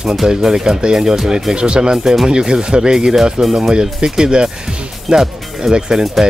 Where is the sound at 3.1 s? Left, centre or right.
Centre.